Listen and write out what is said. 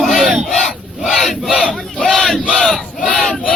Ганьба! Ганьба! Ганьба!